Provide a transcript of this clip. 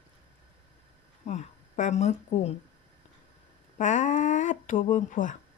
ปลาหมึกกุ้ง ป๊าดโถ เบิ่งพู้น